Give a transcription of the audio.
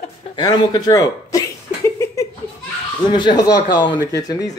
Animal control. Michelle's all calm in the kitchen. These